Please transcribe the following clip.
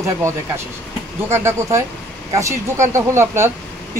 কোথায় পাওয়া যায় কাশিস দোকানটা কোথায়? কাশিস দোকানটা হলো আপনার।